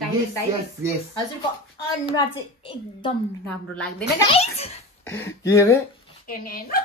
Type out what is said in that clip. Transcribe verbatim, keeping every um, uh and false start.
Yes, yes, yes. हजुरको अनुहार चाहिँ एकदम राम्रो लाग्दैन गाइस। के अरे? होइन।